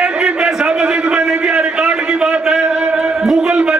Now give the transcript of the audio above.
एक भी पैसा बजट में नहीं दिया। रिकॉर्ड की बात है, गूगल पर।